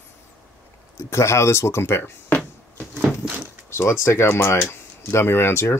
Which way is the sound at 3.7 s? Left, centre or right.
Left.